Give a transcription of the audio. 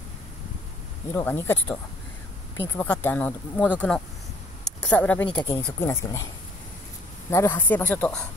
色が肉がちょっとピンクばかって、猛毒の草裏紅茸にそっくりなんですけどね。なる発生場所と。